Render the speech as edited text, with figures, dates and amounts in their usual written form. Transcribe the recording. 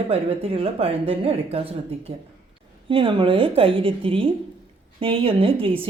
പരുവത്തിലുള്ള പഴം തന്നെ എടുക്കാൻ ശ്രദ്ധിക്കുക. ഇനി നമ്മൾ കയ്യിലിത്തിരി നെയ്യൊന്ന് ഗ്രീസ്.